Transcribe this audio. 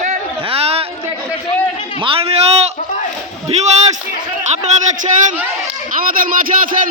হ্যাঁ, মাননীয় ভিউয়ার্স, আপনারা দেখছেন আমাদের মাঝে আছেন।